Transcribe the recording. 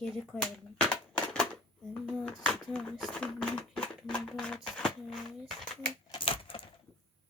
Geri koyalım.